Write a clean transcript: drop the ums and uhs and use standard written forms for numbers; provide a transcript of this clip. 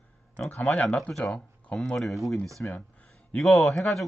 이건 가만히 안 놔두죠. 검은 머리 외국인 있으면 이거 해가지고.